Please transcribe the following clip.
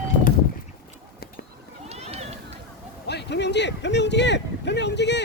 아니, 경민 움직임! 경민 움직임! 경민 움직임!